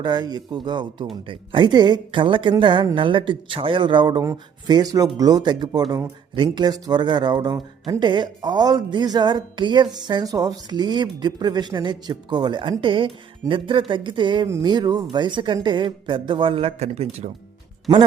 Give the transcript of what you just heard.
ఎక్కువగా అవుతూ ఉంటాయి. అయితే కళ్ళ కింద నల్లటి ఛాయలు రావడం, ఫేస్లో గ్లో తగ్గిపోవడం, రింక్లెస్ త్వరగా రావడం, అంటే all these are clear signs of sleep deprivation అనేది చెప్పుకోవాలి. అంటే నిద్ర తగ్గితే మీరు వయసు కంటే పెద్దవాళ్ళలా కనిపించడం. మన